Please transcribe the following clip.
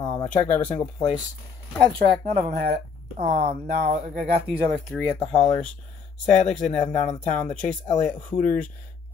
I checked every single place at the track. None of them had it. Now, I got these other three at the haulers. Sadly, because I didn't have them down in the town. The Chase Elliott Hooters.